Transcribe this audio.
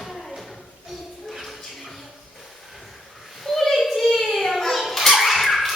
Улетіла.